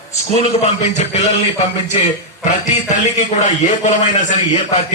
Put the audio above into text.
స్కూలుకు పంపించే పిల్లల్ని పంపించే ప్రతి తల్లికి కూడా ఏ కులమైనా సరే, ఏ పార్టీ.